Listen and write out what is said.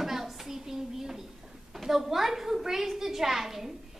About Sleeping Beauty. The one who braves the dragon.